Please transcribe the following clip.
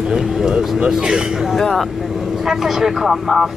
Da ist nass hier. Ja. Herzlich willkommen auf.